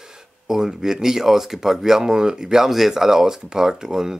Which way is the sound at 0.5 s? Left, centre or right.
Centre.